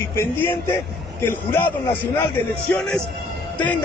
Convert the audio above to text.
Pendiente que el Jurado Nacional de Elecciones tenga.